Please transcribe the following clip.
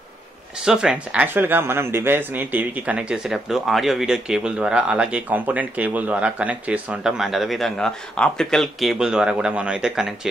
So friends, యాక్చువల్గా మనం డివైస్ని టీవీకి కనెక్ట్ చేసేటప్పుడు audio video cable ద్వారా అలాగే కాంపోనెంట్ కేబుల్ ద్వారా కనెక్ట్ చేస్తూ ఉంటాం. అండ్ అదేవిధంగా ఆప్టికల్ కేబుల్ ద్వారా కూడా మనం అయితే కనెక్ట్.